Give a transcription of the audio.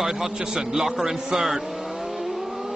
Hutchison, Locker in third.